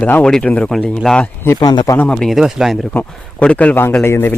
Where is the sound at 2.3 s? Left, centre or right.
Centre.